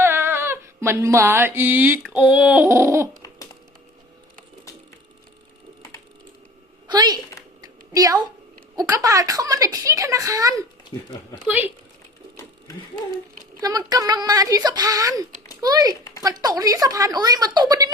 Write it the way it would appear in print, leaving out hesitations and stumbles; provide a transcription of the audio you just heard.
มันมาอีก โอ้ เฮ้ย เดี๋ยว อุกกาบาตเข้ามาในที่ธนาคาร เฮ้ย แล้วมันกำลังมาที่สะพาน เฮ้ย มันตกที่สะพานเอ้ย มันตกมาที่